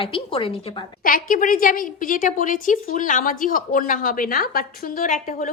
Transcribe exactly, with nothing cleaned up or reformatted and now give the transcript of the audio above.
Piping করে নিতে পারবেন। তো একেবারে যে আমি যেটা বলেছি, ফুল নামাজি ওড়না হবে না, বাট সুন্দর একটা হলো।